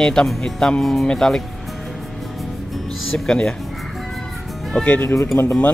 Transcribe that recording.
Hitam, hitam metalik. Sip kan ya. Oke, itu dulu teman-teman.